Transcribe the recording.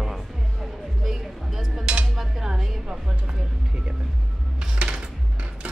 हाँ। भाई 10-15 दिन बाद कराना ही है प्रॉपर, तो फिर। ठीक है मैम।